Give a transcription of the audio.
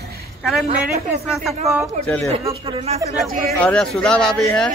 अरे मेरी क्रिसमस सबको। चलिए। लोग कोरोना से बचिए। और यह सुधा भाभी हैं।